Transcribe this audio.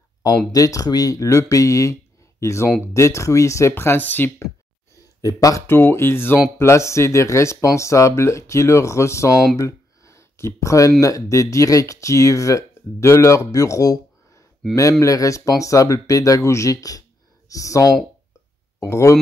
Ont détruit le pays, ils ont détruit ses principes et partout ils ont placé des responsables qui leur ressemblent, qui prennent des directives de leur bureau, même les responsables pédagogiques sont.